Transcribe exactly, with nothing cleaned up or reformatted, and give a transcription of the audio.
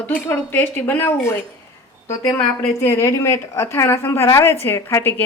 વધુ થોડુંક ટેસ્ટી બનાવવું હોય તો તેમાં આપણે જે રેડીમેડ અથાણા સંભાર આવે છે ખાટી.